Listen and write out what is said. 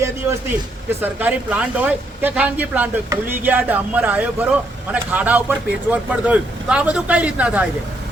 દિવસથી કે સરકારી પ્લાન્ટ હોય કે ખાનગી પ્લાન્ટ હોય, ખુલી ગયા, ડામર આવ્યો ખરો અને ખાડા ઉપર પેચવર્ક પણ થયું, તો આ બધું કઈ રીતના થાય છે?